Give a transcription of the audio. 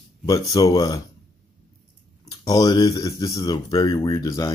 But so all it is is this is a very weird design.